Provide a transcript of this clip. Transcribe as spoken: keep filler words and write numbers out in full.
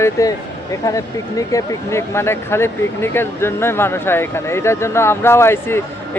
এখানে পিকনিকে পিকনিক, মানে খালি পিকনিকের জন্যই মানুষ হয় এখানে। এটার জন্য আমরাও আইছি।